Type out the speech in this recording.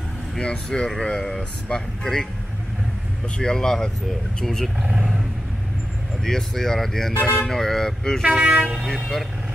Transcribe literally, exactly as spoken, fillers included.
Bien sûr الصباح بكري باش يلاه توجد. هذه هي السيارة ديالنا من نوع بوجو فيبر.